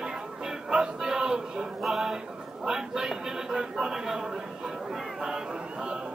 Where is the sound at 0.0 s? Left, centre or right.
Centre.